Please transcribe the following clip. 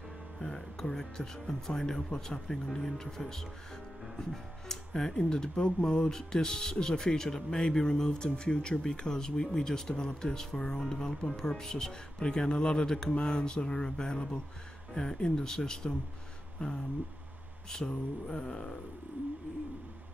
correct it and find out what's happening on the interface. In the debug mode, this is a feature that may be removed in future because we just developed this for our own development purposes. But again, a lot of the commands that are available in the system,